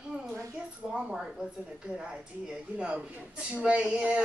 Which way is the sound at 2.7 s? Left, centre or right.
Centre.